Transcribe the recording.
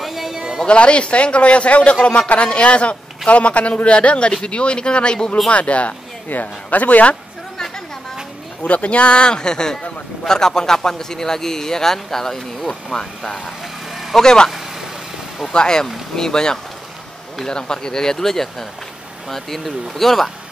Semoga laris. Sayang kalau yang saya udah kalau makanan ya, kalau makanan udah ada nggak di video ini kan karena ibu belum ada. Ya, kasih Bu ya. Suruh makan nggak mau ini. Udah kenyang. Ntar kapan-kapan kesini lagi ya kan? Kalau ini, mantap. Oke Pak. UKM mie banyak. Dilarang parkir. Lihat dulu aja sana. Matiin dulu. Bagaimana Pak?